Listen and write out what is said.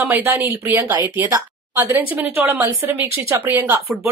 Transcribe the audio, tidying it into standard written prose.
മൈതാനിയിൽ പ്രിയങ്ക എത്തിയത്. 15 മിനിറ്റോളം മത്സരം വീക്ഷിച്ച പ്രിയങ്ക ഫുട്ബോൾ.